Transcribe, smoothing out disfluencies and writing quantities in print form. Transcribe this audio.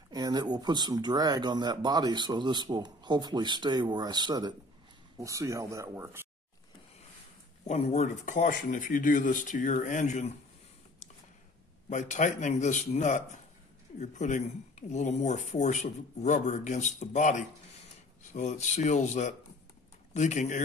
and it will put some drag on that body, so this will hopefully stay where I set it. We'll see how that works. One word of caution, if you do this to your engine, by tightening this nut, you're putting a little more force of rubber against the body, so it seals that leaking air.